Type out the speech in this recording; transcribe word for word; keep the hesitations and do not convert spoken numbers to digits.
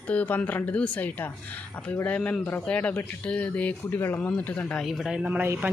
പന്ത്രണ്ട് ദിവസമായിട്ടാണ്. അപ്പോൾ ഇവിടെ മെമ്പറൊക്കെ ഇടപെട്ടിട്ട് ഇതേ കുടിവെള്ളം വന്നിട്ട് കണ്ട ഇവിടെ നമ്മളെ ഈ.